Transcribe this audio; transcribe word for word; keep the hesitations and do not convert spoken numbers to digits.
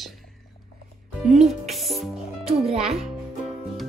Miksturę.